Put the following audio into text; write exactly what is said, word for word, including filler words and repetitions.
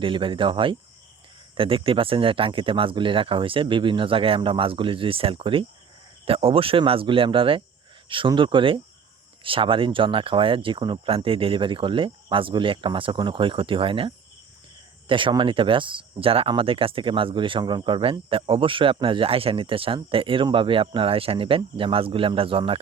Delivery দেওয়া হয়। তা দেখতেই পাচ্ছেন যে টাঙ্কিতে মাছগুলি রাখা হয়েছে। বিভিন্ন জায়গায় আমরা মাছগুলি যদি সেল করি, তা অবশ্যই মাছগুলি আমরা সুন্দর করে সাবারিন জন্না খাওয়ায় যে কোনো প্রান্তে ডেলিভারি করলে মাছগুলি একটা মাছও কোনো ক্ষয়ক্ষতি হয় না। তাই সম্মানিত ব্যাস, যারা আমাদের কাছ থেকে মাছগুলি সংগ্রহ করবেন, তা অবশ্যই আপনারা যে আয়সা নিতে চান, তা এরমভাবে আপনারা আয়সা নেবেন যে মাছগুলি আমরা জন্না।